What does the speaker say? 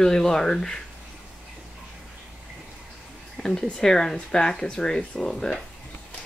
Really large. And his hair on his back is raised a little bit.